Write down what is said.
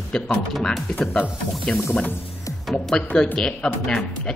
Cho con chiến mã Exciter 150 của mình. Một biker trẻ ở Việt Nam đã.